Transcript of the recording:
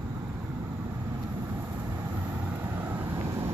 (no speech)